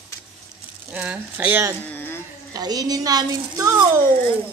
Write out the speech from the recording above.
Ah, ayan. Kainin namin to.